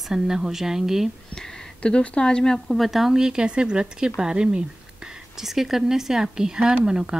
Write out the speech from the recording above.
प्रसन्न हो जाएंगे। तो दोस्तों, आज मैं आपको बताऊंगी एक ऐसे व्रत के बारे में जिसके करने से आपकी हर मनोकामना।